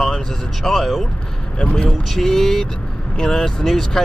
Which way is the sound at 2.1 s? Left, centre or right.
Centre.